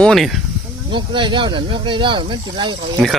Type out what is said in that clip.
นี่ ยกได้แล้วน่ะ ยกได้แล้ว มันสิไล่เขา นี่ครับ